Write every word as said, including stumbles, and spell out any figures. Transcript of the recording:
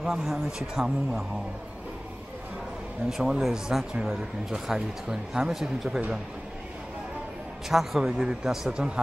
واقعا همه چی تمومه ها، یعنی شما لذت می‌برید اینجا خرید کنید، همه چیز اینجا پیدا می‌کنید. چرخ بگیرید دستتون.